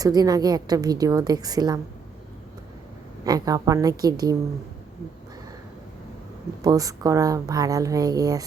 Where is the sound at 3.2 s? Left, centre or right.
Centre.